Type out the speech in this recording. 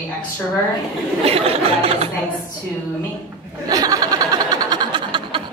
Extrovert. That is thanks to me.